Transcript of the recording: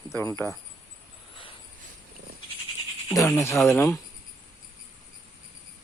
ഇതുണ്ടാ, ഇതാണ് സാധനം.